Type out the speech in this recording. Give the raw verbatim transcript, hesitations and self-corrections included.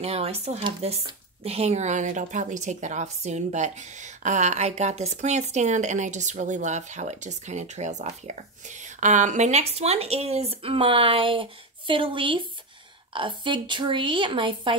Now I still have this hanger on it. I'll probably take that off soon, but uh, I got this plant stand and I just really loved how it just kind of trails off here. Um, my next one is my fiddle leaf uh, fig tree, my